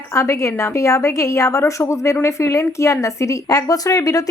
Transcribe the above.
আবেগের নাম। এই আবেগেই আবারও সবুজ মেরুনে ফিরলেন কিয়ান নাসিরি। এক বছরের বিরতি।